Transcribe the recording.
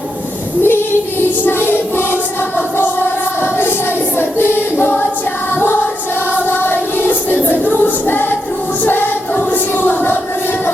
Міфічна, міфічна потвора, пишна із картини, почала їсти Петруш, Петруш, Петруш, доброї.